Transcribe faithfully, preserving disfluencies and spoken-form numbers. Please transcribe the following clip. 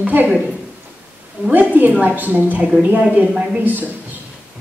Integrity. And with the election integrity, I did my research.